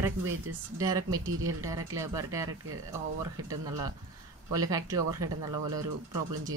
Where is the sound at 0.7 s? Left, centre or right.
Centre.